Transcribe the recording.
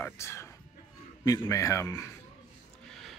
Mutant Mayhem.